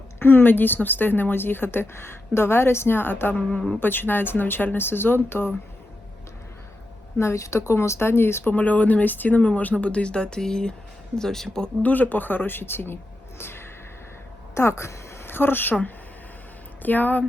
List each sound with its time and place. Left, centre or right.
0.2 s speech: left
7.2 s speech: left
8.5 s speech: left
11.8 s speech: left
13.4 s a sound: left
14.5 s a woman's voice: left